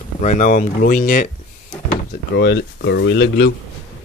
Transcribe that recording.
Right now I'm gluing it with the Gorilla Glue.